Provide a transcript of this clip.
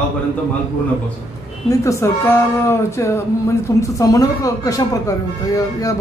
गावापर्यंत माल पूर्ण पोहोचला. नाही तर सरकारच्या म्हणजे तुमचं समन्वय कशा प्रकारे होता या?